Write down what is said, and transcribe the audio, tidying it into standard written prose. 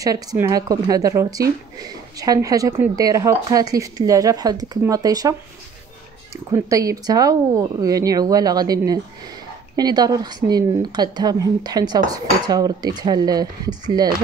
شاركت معكم هذا الروتين. شحال من حاجة كنت دايرها وبقات لي في الثلاجة، بحال ديك المطيشه كنت طيبتها ويعني عواله غادي يعني ضروري خصني نقادها. المهم طحنتها وصفيتها ورديتها للثلاجه.